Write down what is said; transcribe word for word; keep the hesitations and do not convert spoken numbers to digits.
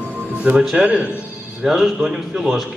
Після вечері зв'яжеш доню всі ложки.